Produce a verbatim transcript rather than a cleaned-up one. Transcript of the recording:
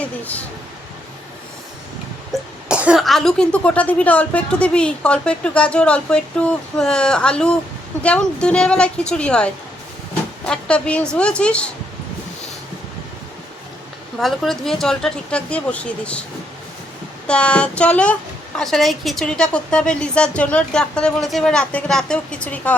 This. আলু কিন্তু গোটা দিবি না, অল্প একটু দিবি, অল্প একটু গাজর, অল্প একটু আলু, যেমন দিনের বেলায় খিচুড়ি হয়। একটা বিনস, বুঝেছিস? ভালো করে ধুয়ে জলটা ঠিকঠাক দিয়ে বসিয়ে দিস. তা চলো, আসলে এই খিচুড়িটা করতে হবে লিজার জন্য। ডাক্তারে বলেছে এবার রাতে রাতেও খিচুড়ি খাওয়া।